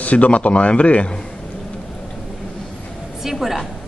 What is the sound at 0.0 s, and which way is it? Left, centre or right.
A man's voice, left.